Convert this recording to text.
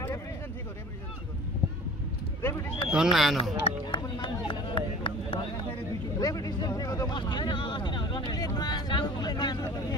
धन्न हानो।